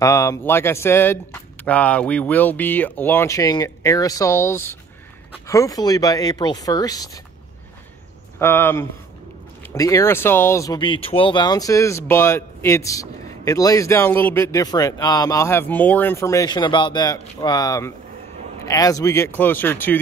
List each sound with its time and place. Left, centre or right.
0.0 s speech: centre
8.4 s speech: centre